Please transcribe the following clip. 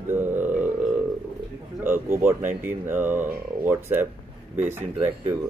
The Cobot 19 WhatsApp based interactive.